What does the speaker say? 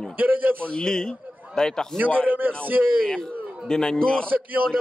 Jërëjëf. Kon lii day tax Ñu ngi foire dina remercier neex, dina ñor. tous ceux qui ont.